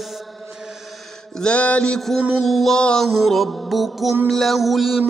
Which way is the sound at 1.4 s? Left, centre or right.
Left.